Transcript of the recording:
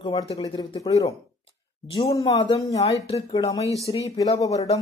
வாழ்த்துக்களை தெரிவித்துக் கொள்கிறோம். ஜூன் மாதம் ஞாயிற்றுக்கிழமை ஸ்ரீ பிலவ வருடம்.